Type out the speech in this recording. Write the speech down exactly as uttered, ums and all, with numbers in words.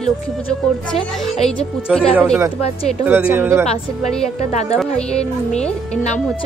লক্ষ্মী পুজো করছে। আর এই যে পুচকিটাকে দেখতে পাচ্ছ, এটা হচ্ছে আমাদের পাশের বাড়ির একটা দাদা ভাইয়ের মেয়ে, এর নাম হচ্ছে।